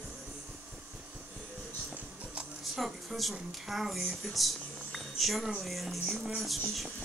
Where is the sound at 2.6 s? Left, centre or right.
Centre.